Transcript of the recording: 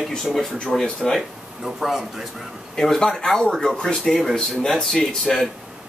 Thank you so much for joining us tonight. No problem. Thanks for having me. It was about an hour ago, Chris Davis in that seat said,